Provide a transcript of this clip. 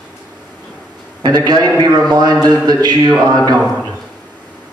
And again be reminded that you are God.